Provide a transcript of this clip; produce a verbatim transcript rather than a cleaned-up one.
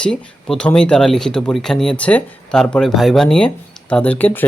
প্রথমেই তারা লিখিত পরীক্ষা নিয়েছে, তারপরে ভাইভা নিয়ে তাদেরকে।